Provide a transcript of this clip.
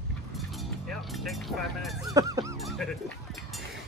Yep, take 5 minutes.